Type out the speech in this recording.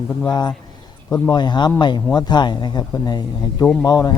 เพิ่นว่าเพิ่นบ่ให้หามไม้หัวท้ายนะครับ เพิ่นให้โจมเอานะ